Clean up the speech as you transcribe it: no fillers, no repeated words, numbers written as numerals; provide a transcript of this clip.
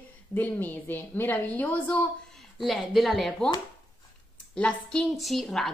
Del mese, meraviglioso, della Lepo, la Skin C.